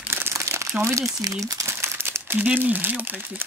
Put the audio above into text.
J'ai envie d'essayer. Il est midi en fait.